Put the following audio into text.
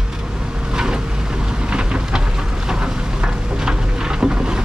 (no speech)